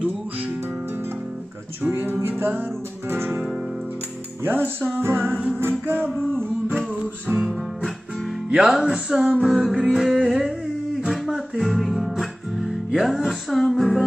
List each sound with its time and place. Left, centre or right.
1.8 s music: right
3.1 s guitar: right
4.5 s music: right
8.6 s music: centre
11.1 s guitar: centre
11.6 s music: centre